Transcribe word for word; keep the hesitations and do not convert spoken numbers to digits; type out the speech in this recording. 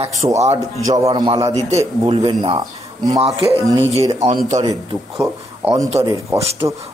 একশো আট জবার মালা দিতে ভুলবেন না। মাকে নিজের অন্তরের দুঃখ, অন্তরের কষ্ট।